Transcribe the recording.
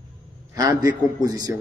Haa décomposition.